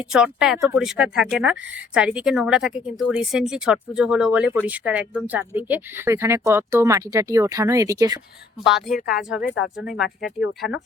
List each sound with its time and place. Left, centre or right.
0.0 s speech: centre
8.6 s speech: centre
10.2 s speech: left